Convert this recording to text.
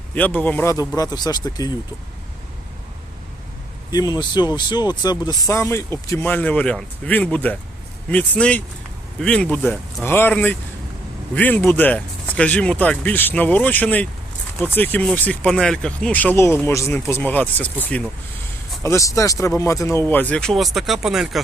Я би вам радив брати все ж таки Юту. Іменно з цього всього це буде самий оптимальний варіант. Він буде міцний, він буде гарний, він буде, скажімо так, більш наворочений по цих іменно всіх панельках. Ну, Шаловел може з ним позмагатися спокійно. Але ж теж треба мати на увазі, якщо у вас така панелька.